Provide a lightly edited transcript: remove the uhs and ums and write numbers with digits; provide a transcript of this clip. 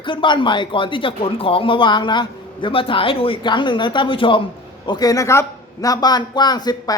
ขึ้นบ้านใหม่ก่อนที่จะขนของมาวางนะ เดี๋ยวมาถ่ายให้ดูอีกครั้งหนึ่งนะท่านผู้ชม โอเคนะครับ หน้าบ้านกว้าง